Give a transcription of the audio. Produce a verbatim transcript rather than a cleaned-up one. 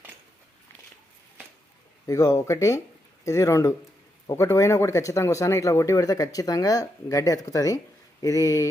ఇగో ఒకటి, ఇది రెండు. ఒకటి పోయినా ఒకటి ఖచ్చితంగా వస్తాను. ఇట్లా కొట్టి పెడితే ఖచ్చితంగా గడ్డి అతుకుతుంది. ఇది.